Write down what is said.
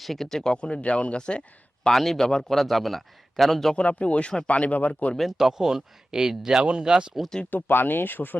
সেক্ষেত্রে কখনোই ড্রাগন গাছে পানি ব্যবহার করা যাবে না। কারণ যখন আপনি ওই সময় পানি ব্যবহার করবেন তখন এই ড্রাগন গাছ অতিরিক্ত পানি শোষণ।